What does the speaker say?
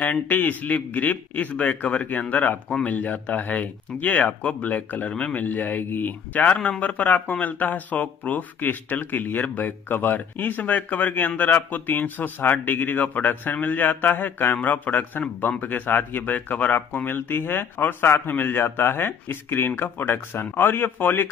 Anti slip grip इस back cover के अंदर आपको मिल जाता है। ये आपको ब्लैक कलर में मिल जाएगी। 4 नंबर पर आपको मिलता है shock proof crystal clear back cover. इस बैक कवर के अंदर आपको 360 डिग्री का प्रोटेक्शन मिल जाता है। Camera protection bump के साथ ये बैक कवर आपको मिलती है और साथ में मिल जाता है स्क्रीन का प्रोटेक्शन। और ये पॉली।